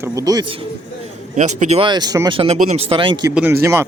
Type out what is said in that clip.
Будується. Я сподіваюся, що ми ще не будемо старенькі і будемо знімати.